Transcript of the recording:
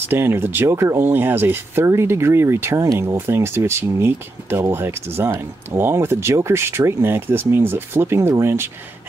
Standard, the Joker only has a 30-degree return angle thanks to its unique double hex design. Along with the Joker straight neck, this means that flipping the wrench